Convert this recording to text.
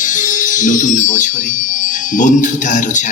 নতুন বছরে বন্ধুতার।